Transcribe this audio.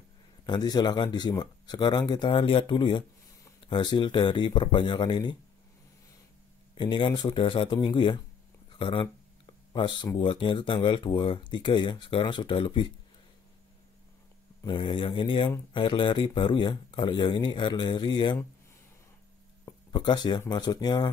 Nanti silahkan disimak. Sekarang kita lihat dulu ya hasil dari perbanyakan ini. Ini kan sudah 1 minggu ya. Sekarang pas membuatnya itu tanggal 23 ya. Sekarang sudah lebih. Nah, yang ini yang air leri baru ya. Kalau yang ini air leri yang bekas ya, maksudnya.